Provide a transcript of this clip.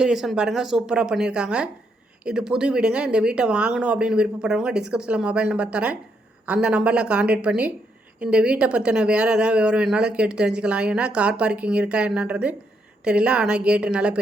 Reason பாருங்கள், சூப்பராக பண்ணியிருக்காங்க. இது புது வீடுங்க. இந்த வீட்டை வாங்கணும் அப்படின்னு விருப்பப்படுறவங்க டிஸ்கிரிப்ஷனில் மொபைல் நம்பர் தரேன். அந்த நம்பரில் கான்டாக்ட் பண்ணி இந்த வீட்டை பற்றின வேறு ஏதாவது விவரம் வேணாலும் கேட்டு தெரிஞ்சுக்கலாம். ஏன்னா கார் பார்க்கிங் இருக்கா என்னன்றது தெரியல. ஆனால் கேட்டு நல்லா.